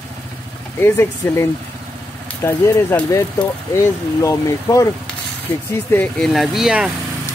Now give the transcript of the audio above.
Es excelente. Talleres Alberto es lo mejor que existe en la vía.